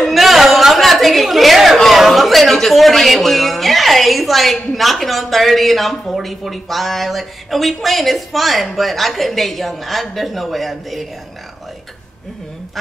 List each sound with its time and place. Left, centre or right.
0.1 s a woman's voice: centre